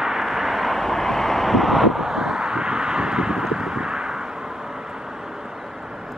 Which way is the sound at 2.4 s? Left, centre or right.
Right.